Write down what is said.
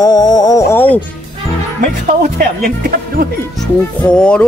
เอา ไม่เข้าแถมยังกัดด้วย ชูคอด้วย